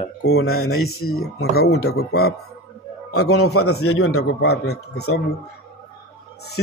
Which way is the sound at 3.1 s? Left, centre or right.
Left.